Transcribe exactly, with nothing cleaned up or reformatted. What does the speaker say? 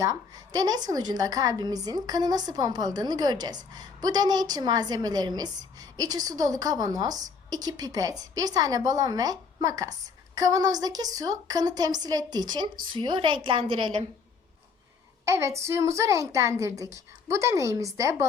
Deney sonucunda kalbimizin kanı nasıl pompaladığını göreceğiz. Bu deney için malzemelerimiz içi su dolu kavanoz, iki pipet, bir tane balon ve makas. Kavanozdaki su kanı temsil ettiği için suyu renklendirelim. Evet, suyumuzu renklendirdik. Bu deneyimizde